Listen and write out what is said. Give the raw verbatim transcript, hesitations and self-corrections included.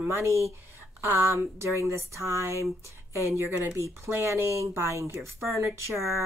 Money um, during this time, and you're gonna be planning, buying your furniture.